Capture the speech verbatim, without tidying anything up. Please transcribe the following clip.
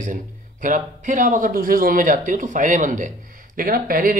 फिर आप फिर आप अगर दूसरे जोन में जाते हो तो फ़ायदेमंद है, लेकिन आप पहले।